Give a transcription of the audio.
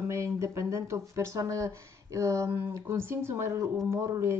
Independent, o persoană cu un simț umorului.